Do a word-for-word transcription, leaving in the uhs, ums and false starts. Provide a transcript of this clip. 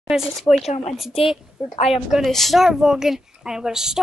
Guys, it's Boycam, and today I am going to start vlogging. I am going to start.